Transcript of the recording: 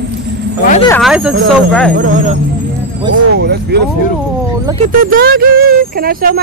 Why do their eyes look so red? Hold on, hold on. Oh, that's beautiful. Oh, look at the doggies. Can I show my